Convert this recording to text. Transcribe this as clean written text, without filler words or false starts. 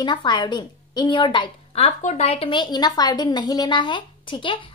Enough iodine in your diet. आपको diet में enough iodine नहीं लेना है, ठीक है।